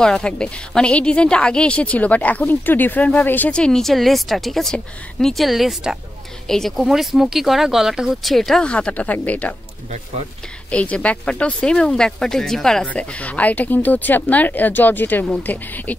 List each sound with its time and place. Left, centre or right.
0.0 s a woman's voice: centre
8.6 s speech: centre
10.7 s a woman's voice: centre